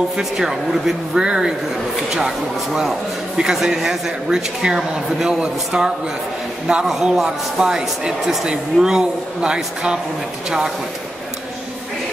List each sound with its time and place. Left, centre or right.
0.2 s speech: centre
6.9 s speech: centre